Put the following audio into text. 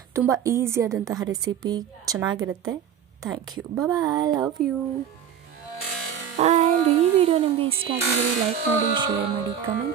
ತುಂಬ ಈಸಿಯಾದಂತಹ ರೆಸಿಪಿ, ಚೆನ್ನಾಗಿರುತ್ತೆ. Thank you, bye, love you. And ಈ ವಿಡಿಯೋ ನಿಮಗೆ ಇಷ್ಟ ಆಗಿದರೆ ಲೈಕ್ ಮಾಡಿ, ಶೇರ್ ಮಾಡಿ, ಕಮೆಂಟ್.